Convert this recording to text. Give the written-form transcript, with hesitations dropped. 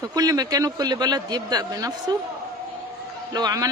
فكل مكان وكل بلد يبدأ بنفسه. لو عملنا.